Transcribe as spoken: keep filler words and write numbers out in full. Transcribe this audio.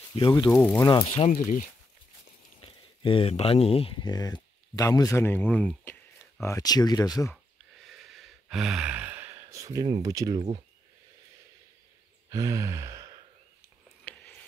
여기도 워낙 사람들이 예, 많이 예, 나물산에 오는 아, 지역이라서 아, 소리는 못 지르고 아.